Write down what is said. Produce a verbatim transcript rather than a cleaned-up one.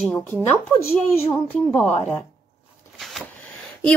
que não podia ir junto embora. E